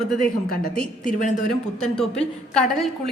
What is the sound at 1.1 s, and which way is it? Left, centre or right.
Speech, left.